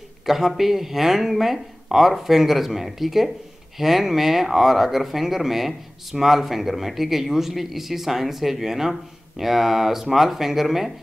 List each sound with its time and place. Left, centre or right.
0.5 s speech: centre